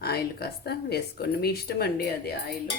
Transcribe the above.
Oil కాస్త వేసుకోండి, మీ ఇష్టం అండి అది ఆయిల్.